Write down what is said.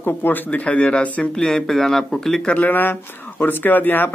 आपको पोस्ट दिखाई दे रहा है, सिंपली यहीं पे जाना, आपको क्लिक कर लेना है। और उसके बाद यहाँ।